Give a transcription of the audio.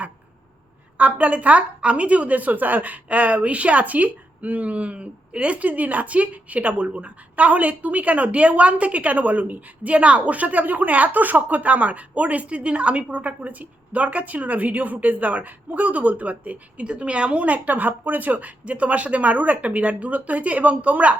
আপনালে থাক, আমি যে ওদের সোশ্যাল ইসে আছি, রেস্টের দিন আছি, সেটা বলবো না। তাহলে তুমি কেন ডে ওয়ান থেকে কেন বলোনি যে না, ওর সাথে আমি যখন এত সখ্যতা আমার, ওর রেস্টের দিন আমি পুরোটা করেছি? দরকার ছিল না ভিডিও ফুটেজ দেওয়ার, মুখেও তো বলতে পারতে। কিন্তু তুমি এমন একটা ভাব করেছো যে তোমার সাথে মারুর একটা বিরাট দূরত্ব হয়েছে এবং তোমরা।